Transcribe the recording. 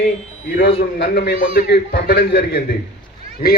ఈరోజు నన్ను మీ ముందుకి పంపడం జరిగింది. మీ